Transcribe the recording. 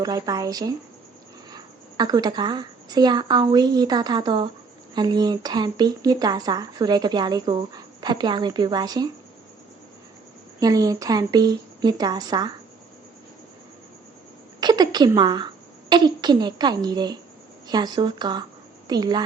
လိုက်ပါရဲ့ရှင်။အခုတခါဆရာအောင်ဝေးရေးသားထားသောငလျင်ထံပေးမေတ္တာစာဆိုတဲ့ကဗျာလေးကိုဖတ်ပြခွင့်ပြုပါရှင်။ငလျင်ထံပေးမေတ္တာစာ။ခေတ်တစ်ခေတ်မှာအဲ့ဒီခေတ်နဲ့ကိုက်ညီတဲ့ရာဇဝတ်ကောင်သီလ။